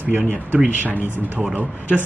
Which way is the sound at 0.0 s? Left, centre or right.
Right.